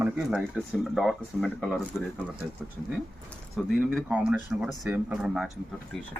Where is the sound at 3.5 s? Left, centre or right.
Centre.